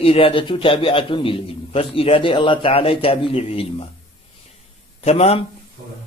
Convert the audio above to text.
إرادة تابعة للعلم، بس إرادة الله تعالى تابع للعلم. تمام.